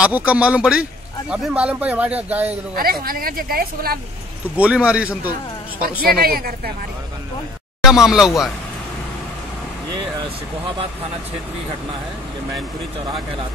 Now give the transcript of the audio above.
आपको कब मालूम पड़ी? अभी मालूम पड़ी, हमारे यहाँ गए लोग। अरे हमारे घर गए सुबह। तो गोली मारी संतोष सोनू को। घर पे हमारे। क्या मामला हुआ है? ये शिकोहाबाद थाना क्षेत्र की घटना है। ये मैनपुरी चौराहा कहलाता।